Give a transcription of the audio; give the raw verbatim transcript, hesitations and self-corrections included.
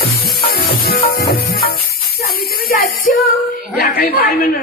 স্বামী, তুমি যাচ্ছ? একাই পারবে না।